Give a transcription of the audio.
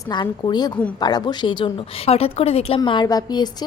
স্নান করিয়ে ঘুম পাড়াবো সেই জন্য। হঠাৎ করে দেখলাম মার বাপি এসছে।